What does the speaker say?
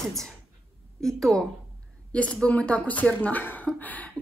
И то, если бы мы так усердно